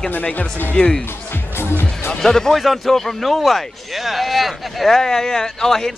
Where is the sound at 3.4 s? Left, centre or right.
Centre.